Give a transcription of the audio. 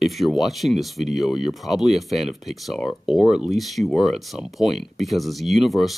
If you're watching this video, you're probably a fan of Pixar, or at least you were at some point, because as Universal